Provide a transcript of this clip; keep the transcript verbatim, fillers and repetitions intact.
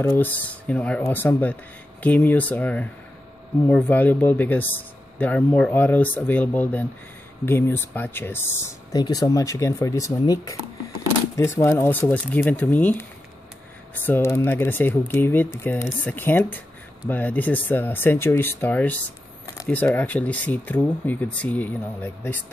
Autos, you know, are awesome, but game use are more valuable because there are more autos available than game use patches. Thank you so much again for this one, Nick. This one also was given to me, so I'm not gonna say who gave it because I can't. But this is uh, Century Stars. These are actually see-through. You could see, you know, like the